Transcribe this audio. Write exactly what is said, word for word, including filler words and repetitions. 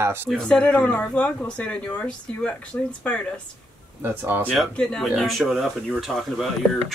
We've said it on our vlog, we'll say it on yours. You actually inspired us. That's awesome. Yep. When Getting out there. you showed up and you were talking about your